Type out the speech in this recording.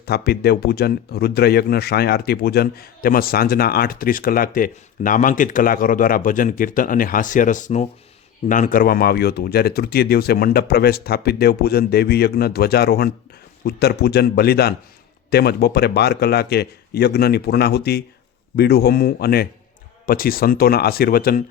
સ્થાપિત દેવ પૂજન, રુદ્રયજ્ઞ, સાંય આરતી પૂજન તેમજ સાંજના 8:30 કલાકે નામાંકિત કલાકારો દ્વારા ભજન, કીર્તન અને હાસ્યરસનું જ્ઞાન કરવામાં આવ્યું હતું. જ્યારે તૃતીય દિવસે મંડપ પ્રવેશ, સ્થાપિત દેવ પૂજન, દેવી યજ્ઞ, ધ્વજારોહણ, ઉત્તર પૂજન, બલિદાન તેમજ બપોરે 12 કલાકે યજ્ઞની પૂર્ણાહુતિ, બીડું હોમવું અને પછી સંતોના આશીર્વચન.